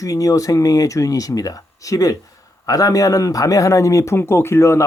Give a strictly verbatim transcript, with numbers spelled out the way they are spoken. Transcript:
주인이요 생명의 주인이십니다. 십일. 아담이야는 밤에 하나님이 품고 길러.